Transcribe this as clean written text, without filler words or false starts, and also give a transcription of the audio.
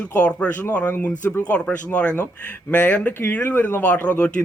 Corporation എന്ന് പറയുന്നത്, municipal corporation എന്ന് പറയുന്നു മേയറിന്റെ കീഴിൽ വരുന്ന വാട്ടർ അതോറിറ്റി.